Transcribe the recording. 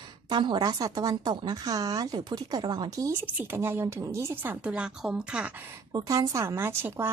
ตามโหราศาสตร์ตะวันตกนะคะ หรือผู้ที่เกิดระหว่างวันที่ 24 กันยายนถึง 23 ตุลาคมค่ะ ทุกท่านสามารถเช็คว่า